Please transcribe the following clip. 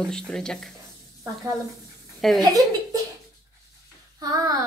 Oluşturacak. Bakalım. Evet. Kalem bitti. Ha.